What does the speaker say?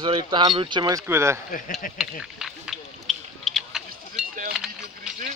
Also daheim wünsche ich ihm alles Gute. Ist das jetzt der Video, Chrissy?